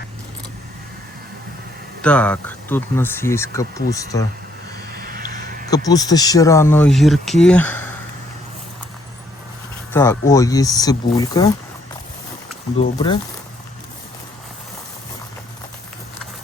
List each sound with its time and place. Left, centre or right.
2.0 s speech: centre
4.9 s a sound: right
5.7 s speech: centre
9.9 s speech: centre
12.8 s speech: centre